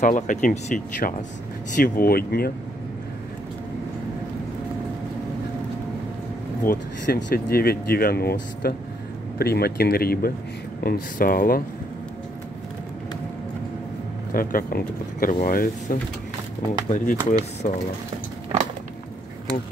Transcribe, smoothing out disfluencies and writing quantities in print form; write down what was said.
Сало хотим сейчас, сегодня. Вот, 79,90. Прима Тенрибе. Он сало. Так, как оно тут открывается. Вот, смотрите, какое сало.